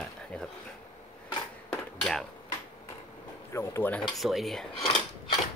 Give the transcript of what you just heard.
นี่ครับ ทุกอย่าง ลงตัวนะครับ สวยดี